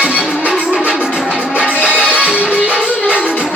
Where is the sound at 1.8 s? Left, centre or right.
Right.